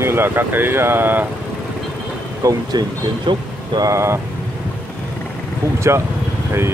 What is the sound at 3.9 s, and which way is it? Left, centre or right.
Speech, right.